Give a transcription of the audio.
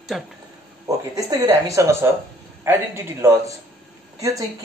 Okay, त्यस्तै गरी हामीसँग छ आइडेन्टिटी लज। त्यो चाहिँ।